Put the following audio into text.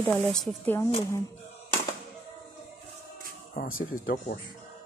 $50 only, huh? Oh, see if it's dog wash.